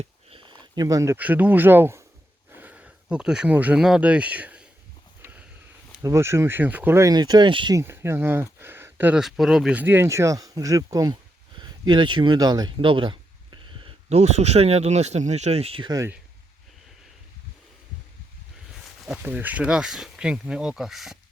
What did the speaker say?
Nie będę przedłużał, bo ktoś może nadejść. Zobaczymy się w kolejnej części. Ja teraz porobię zdjęcia grzybkom i lecimy dalej. Dobra. Do usłyszenia, do następnej części. Hej. A to jeszcze raz piękny okaz.